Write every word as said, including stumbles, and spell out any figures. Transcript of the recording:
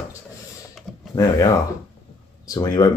There we are. So when you open